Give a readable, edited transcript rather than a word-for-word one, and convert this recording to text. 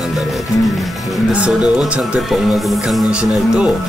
なんだろうっていう。で、それをちゃんとやっぱ音楽に還元しないと。